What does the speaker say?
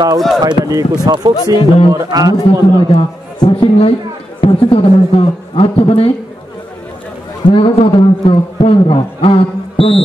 Out फाइदा लिएको छ फोक्सिङ नम्बर 8-15। फोक्सिङलाई फोक्सिङको अङ्क 8 छ भने नयाँगाउँको अङ्क 15, 8-15।